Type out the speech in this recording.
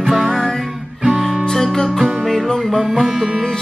ไป เธอก็คงไม่ลงมามองตรงนี้